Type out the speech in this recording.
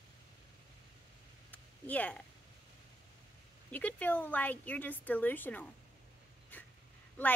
Yeah. You could feel like you're just delusional.